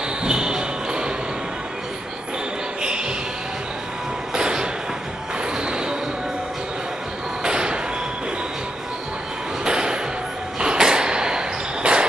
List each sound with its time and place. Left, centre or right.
0.2 s basketball bounce: centre
4.3 s a sound: centre
7.4 s thump: right
9.7 s music: centre
10.6 s basketball bounce: centre